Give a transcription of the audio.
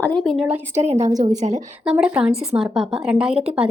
അതിന് പിന്നിലുള്ള ഹിസ്റ്ററി എന്താണെന്ന് ചോദിച്ചാൽ നമ്മുടെ ഫ്രാൻസിസ് മാർപ്പാപ്പ 2018